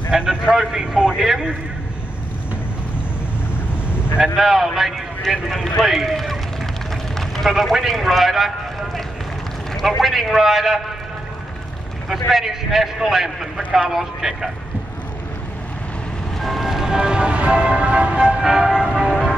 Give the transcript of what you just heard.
And a trophy for him. And now, ladies and gentlemen, please, for the winning rider, the Spanish national anthem for Carlos Checa.